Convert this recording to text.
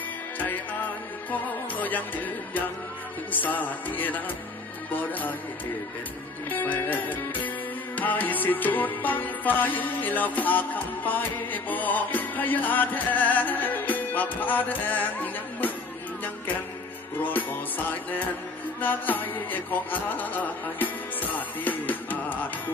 ใจอ้ายก็ยังยืนยันถึงศาสตร์นี้นั้นบ่ได้เป็นแฟน อ้ายสิจุดบั้งไฟแล้วฝากคำไปบอกพญาแท้ บักผาแดงยังมึงยังแก่งรอต่อสายแนนนางไอของอายศาสตร์นี้อาจ